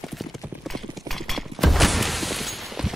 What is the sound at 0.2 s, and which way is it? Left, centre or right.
Clip-clop, centre.